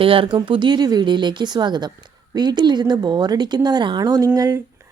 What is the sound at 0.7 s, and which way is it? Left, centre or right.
A woman's voice, right.